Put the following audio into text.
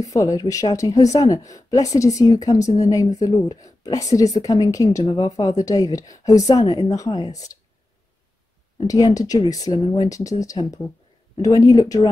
Followed were shouting, "Hosanna! Blessed is he who comes in the name of the Lord. Blessed is the coming kingdom of our father David. Hosanna in the highest." And he entered Jerusalem and went into the temple. And when he looked around